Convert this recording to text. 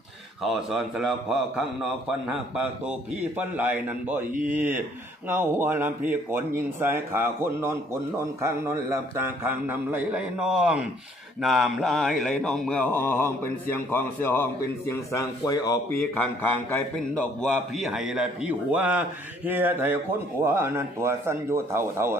เขาสอนสลับคอข้างนอกฟันหักปากโตผีฟันลายนั้นบ่ดีเงาหัวลำพีกนยิงสายขาคนนอนกนนอนข้างนอนหลับตาข้างน้ำไหลไหลนองน้ำลายไหลนองเมื่อห้องเป็นเสียงของเสือห้องเป็นเสียงสางกล้วยออกปีข้างข้างกลายเป็นดอกบัวผีไห้และผีหัวเฮียไทยคนกลัวนั้นตัวสั้นอยู่เท่าเท่า